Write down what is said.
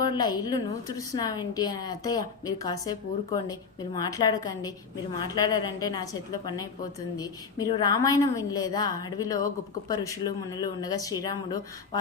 ఇల్లు నువ్వు తుడుస్తున్నావేంటి అని. అత్తయ్య మీరు కాసేపు ఊరుకోండి, మీరు మాట్లాడకండి, మీరు మాట్లాడారంటే నా చేతిలో పని అయిపోతుంది. మీరు రామాయణం వినలేదా? అడవిలో గొప్ప గొప్ప ఋషులు మునులు ఉండగా శ్రీరాముడు.